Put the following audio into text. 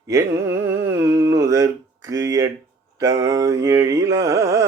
எண்ணுதற்கு எட்டா எழிலா.